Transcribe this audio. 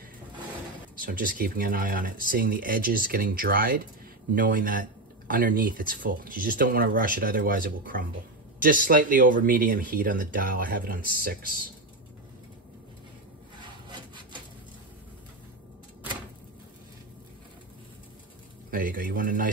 So I'm just keeping an eye on it, seeing the edges getting dried, knowing that underneath it's full. You just don't want to rush it, otherwise it will crumble. Just slightly over medium heat on the dial. I have it on 6. There you go. You want a nice